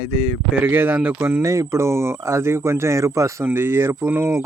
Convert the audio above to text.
ఇది పెరిగేది అందుకుని ఇప్పుడు అది కొంచెం ఎరుపు వస్తుంది. ఈ ఎరుపును.